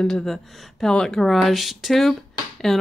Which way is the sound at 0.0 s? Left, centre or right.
Centre.